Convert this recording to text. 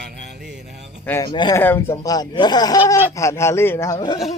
ผ่านฮาร์เลย์นะครับ แน่แน่มันสัมภาษณ์ ผ่านฮาร์เลย์นะครับ